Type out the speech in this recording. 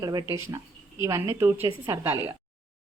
ఇక్కడ పెట్టేసిన. ఇవన్నీ తూడ్చేసి సర్దాలి ఇక.